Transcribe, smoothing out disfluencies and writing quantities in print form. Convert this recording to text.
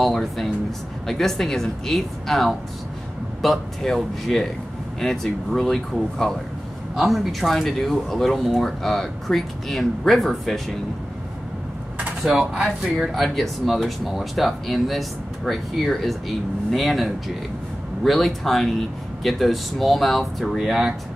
Smaller things. Like this thing is an 1/8 ounce bucktail jig, and it's a really cool color. I'm going to be trying to do a little more creek and river fishing, so I figured I'd get some other smaller stuff. And this right here is a nano jig, really tiny, get those smallmouth to react.